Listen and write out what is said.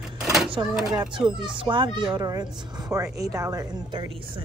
So I'm gonna grab two of these Suave deodorants for $8.30.